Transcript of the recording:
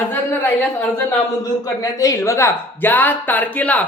हजर न राहिल्यास अर्ज नामंजूर करण्यात येईल. बघा, ज्या तारखेला.